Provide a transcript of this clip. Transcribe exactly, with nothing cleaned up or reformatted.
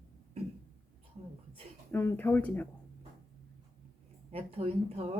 처음에 뭐지? 음, 겨울 지나고. After winter.